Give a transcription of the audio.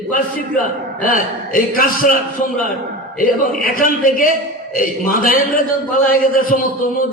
পার্সিকরা, হ্যাঁ, এই কাসরা সম্রাট, এবং এখান থেকে এই মাদায়নরা যখন পালায় গেছে, সমস্ত নদী।